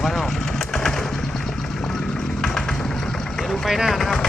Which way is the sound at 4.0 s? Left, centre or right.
Centre.